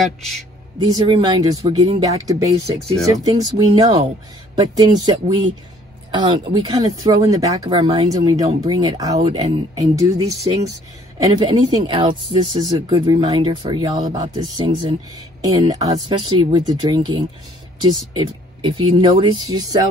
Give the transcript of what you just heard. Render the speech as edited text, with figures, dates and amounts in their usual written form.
These are reminders. We're getting back to basics. These are things we know, but things that we kind of throw in the back of our minds and we don't bring it out and do these things. And if anything else, this is a good reminder for y'all about these things, and especially with the drinking. Just if you notice yourself.